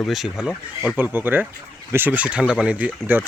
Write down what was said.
বেশি ভালো। অল্প অল্প করে বেশি বেশি ঠান্ডা পানি দেওয়ার।